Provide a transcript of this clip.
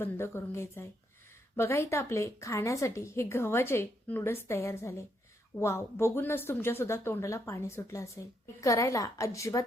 बंद करून घ्यायचं आहे. बघा, इथं आपले खाण्यासाठी हे गव्हाचे नूडल्स तयार झाले. वाव, बघूनच तुमच्या सुद्धा तोंडाला पाणी सुटलं असेल. करायला अजिबात.